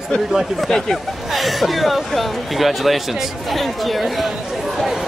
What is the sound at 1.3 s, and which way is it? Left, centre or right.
Speech, centre.